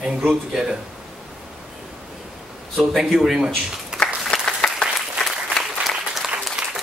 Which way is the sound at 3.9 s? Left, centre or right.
Centre.